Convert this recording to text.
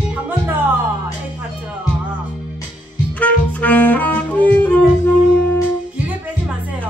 한 번 더 A 파트. 길게 빼지 마세요.